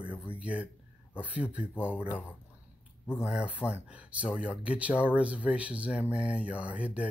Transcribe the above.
If we get a few people or whatever, we're gonna have fun. So y'all get y'all reservations in, man. Y'all hit that.